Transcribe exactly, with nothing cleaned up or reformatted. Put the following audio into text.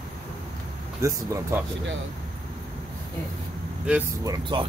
This is what I'm talking about. This is what I'm talking.